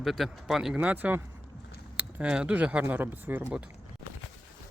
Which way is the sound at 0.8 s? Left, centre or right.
Right.